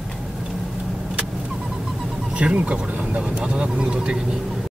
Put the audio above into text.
いけるんかこれ、なんだかなんとなくムード的に。